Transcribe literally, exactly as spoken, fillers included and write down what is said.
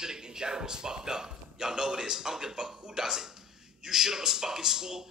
Shitting in general is fucked up. Y'all know it is. I don't give a fuck who does it. You shit up a fucking school.